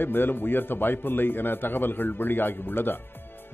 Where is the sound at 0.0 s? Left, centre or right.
Left.